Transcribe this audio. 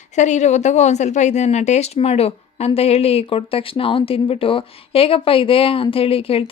ಸರಿ ಇರು, ತಗೋ ಒಂದು ಸ್ವಲ್ಪ ಇದನ್ನು ಟೇಸ್ಟ್ ಮಾಡು ಅಂತ ಹೇಳಿ ಕೊಟ್ಟ ತಕ್ಷಣ ಅವ್ನು ತಿಂದ್ಬಿಟ್ಟು ಹೇಗಪ್ಪ ಇದೆ ಅಂತ ಹೇಳಿ ಕೇಳ್ತಾನೆ.